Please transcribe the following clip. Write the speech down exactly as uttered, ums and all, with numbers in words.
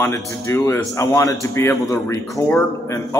Wanted to do is I wanted to be able to record and